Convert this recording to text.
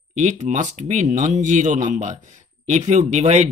It must be non-zero number. If you divide